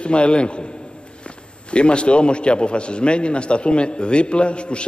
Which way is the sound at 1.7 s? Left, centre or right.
Left.